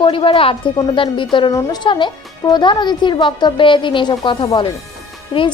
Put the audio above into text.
পরিবারে আর্থিক অনুদান বিতরণ অনুষ্ঠানে প্রধান অতিথির বক্তব্যে তিনি এসব কথা বলেন।